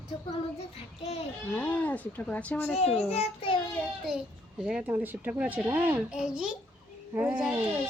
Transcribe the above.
ঠাকুর আমাদের থাকে। হ্যাঁ, শিব ঠাকুর আছে আমাদের তো। ওই জায়গাতে, ওই জায়গাতে। এই জায়গাতে আমাদের শিব ঠাকুর আছে না? এই যে ওই জায়গাতে। হ্যাঁ।